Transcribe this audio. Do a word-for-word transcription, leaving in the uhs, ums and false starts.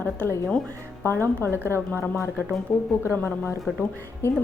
மரத்துலையும் பழம் பழுக்கிற மரமாக இருக்கட்டும், பூ பூக்கிற மரமாக இருக்கட்டும், இந்த.